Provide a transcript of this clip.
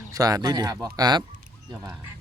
สะอาดดีดี อาบบ่ อาบ อย่าว่า